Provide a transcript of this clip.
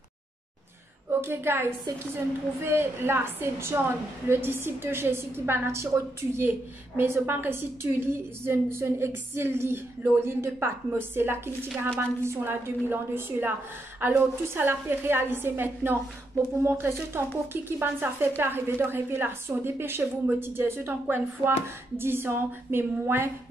Ok, guys, seki zot trouve la, se John, le disip de Zezi ki bann la ti rod touye. Me zot pa'nn resi touy li, zot exil li lor lil de Patmos. Se la ki li ti gagn bann vizion la, 2000 an de sela. Alor, tousala pe realize mintnan. Mo pou montre zot ankor ki bann zafer pe arive dan Revelasion. Dépêchez-vous, mo ti dir zot ankor enn fwa, 10 an, me mwin.